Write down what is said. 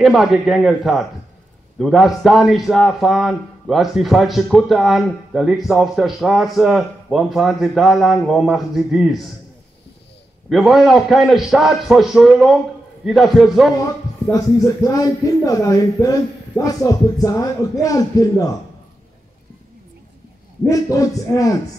Immer gegängelt hat. Du darfst da nicht fahren, du hast die falsche Kutte an, da liegst du auf der Straße, warum fahren Sie da lang, warum machen Sie dies? Wir wollen auch keine Staatsverschuldung, die dafür sorgt, dass diese kleinen Kinder da hinten das noch bezahlen und deren Kinder. Nimmt uns ernst.